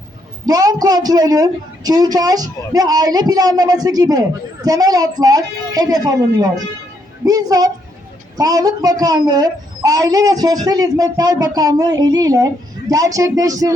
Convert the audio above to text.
Doğum kontrolü, kürtaj ve aile planlaması gibi temel haklar hedef alınıyor. Bizzat Sağlık Bakanlığı, Aile ve Sosyal Hizmetler Bakanlığı eliyle gerçekleştirilen